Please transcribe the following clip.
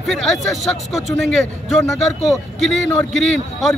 फिर ऐसे शख्स को चुनेंगे जो नगर को क्लीन और ग्रीन और।